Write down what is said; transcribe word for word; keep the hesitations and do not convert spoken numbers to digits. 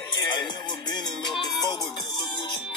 I never been in love before, but girl, look what you